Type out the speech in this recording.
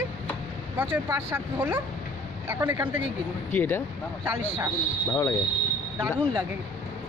বছর 5-7 হলো, এখন এখান থেকেই কিনি। কি এটা? তালের শাঁস। ভালো লাগে? দারুণ লাগে।